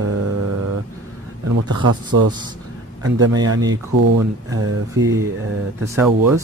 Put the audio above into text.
المتخصص عندما يعني يكون في تسوس.